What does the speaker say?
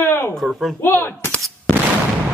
2, 1.